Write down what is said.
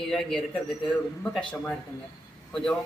இங்கே இருக்கிறதுக்கு ரொம்ப கஷ்டமாக இருக்குங்க. கொஞ்சம்.